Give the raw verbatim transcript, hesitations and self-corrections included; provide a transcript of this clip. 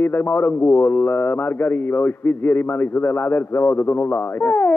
Te moro in culo, Margherita, lo sfizio rimane la terza volta, tu non l'hai. Eh,